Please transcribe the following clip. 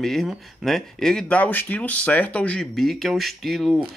Mesmo, né? Ele dá o estilo certo ao gibi, que é o estilo.